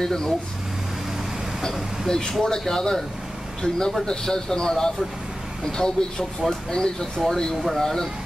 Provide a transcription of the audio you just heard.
An oath. They swore together to never desist in our effort until we subvert English authority over Ireland.